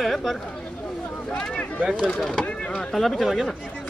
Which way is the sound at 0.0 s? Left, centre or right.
Centre.